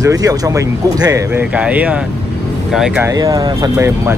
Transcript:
Giới thiệu cho mình cụ thể về cái phần mềm mà.